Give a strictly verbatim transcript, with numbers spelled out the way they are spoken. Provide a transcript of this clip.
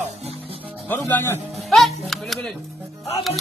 Baro bila ɲɛ. Belebele.